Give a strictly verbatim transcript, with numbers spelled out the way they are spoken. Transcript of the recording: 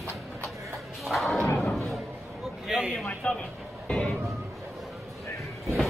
Okay. Yummy in my tummy.